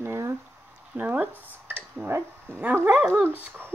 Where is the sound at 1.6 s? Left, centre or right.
Right.